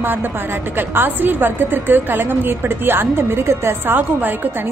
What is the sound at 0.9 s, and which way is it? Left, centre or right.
A woman's voice, right.